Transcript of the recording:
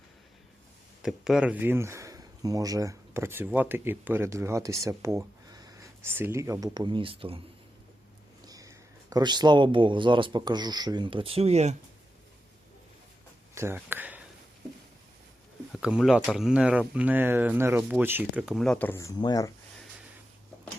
Тепер він може працювати і передвигатися по селі або по місту. Коротше, слава Богу, зараз покажу, що він працює. Так. Акумулятор не робочий, акумулятор вмер.